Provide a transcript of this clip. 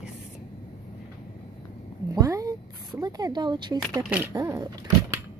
What? Look at Dollar Tree stepping up.